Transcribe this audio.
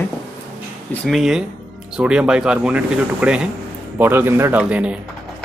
इसमें ये sodium bicarbonate के जो टुकड़े हैं बॉटल के अंदर डाल देने हैं।